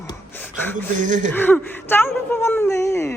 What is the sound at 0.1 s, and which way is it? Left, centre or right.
Gasp, centre.